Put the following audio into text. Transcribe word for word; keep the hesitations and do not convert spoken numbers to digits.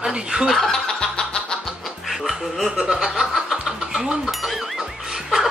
Ano yun? Ano yun?